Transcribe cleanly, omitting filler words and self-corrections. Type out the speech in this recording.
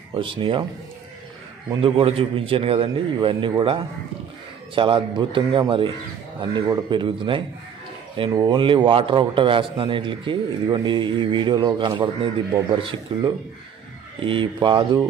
వచ్చినాయో. ముందు కూడా చూపించాను కదండి, ఇవన్నీ కూడా చాలా అద్భుతంగా మరి అన్నీ కూడా పెరుగుతున్నాయి. నేను ఓన్లీ వాటర్ ఒకటే వేస్తున్నాను వీటికి. ఇదిగోండి ఈ వీడియోలో కనపడుతుంది ఇది బొబ్బరి చిక్కుళ్ళు. ఈ పాదు.